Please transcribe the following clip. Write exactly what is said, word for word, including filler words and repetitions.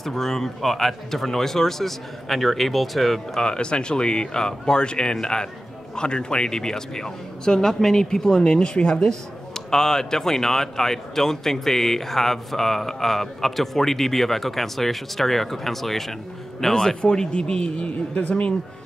The room uh, at different noise sources, and you're able to uh, essentially uh, barge in at one hundred twenty D B S P L. So not many people in the industry have this? Uh, definitely not. I don't think they have uh, uh, up to forty D B of echo cancellation, stereo echo cancellation. No. What is the forty D B? Does that mean?